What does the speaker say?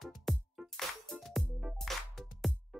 (no speech)